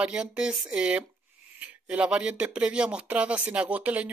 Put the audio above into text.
variantes previas mostradas en agosto del año.